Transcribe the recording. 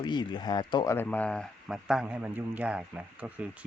อี้หรือหาโต๊ะอะไรมาตั้งให้มันยุ่งยากนะ ก็คือ